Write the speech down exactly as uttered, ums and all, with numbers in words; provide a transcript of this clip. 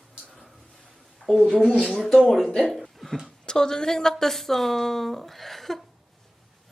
어, 너무 물덩어리인데? 젖은 생닭됐어.